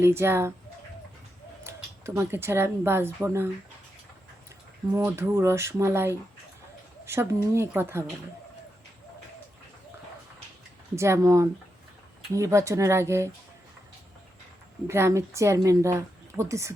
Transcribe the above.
কলিজা, তোমাকে ছাড়া আমি বাঁচব না, মধু, রসমালাই সব নিয়ে কথা বলে। যেমন নির্বাচনের আগে গ্রামের চেয়ারম্যানরা প্রতিশ্রুতি।